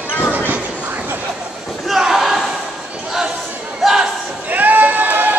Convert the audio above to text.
Yes! Yes!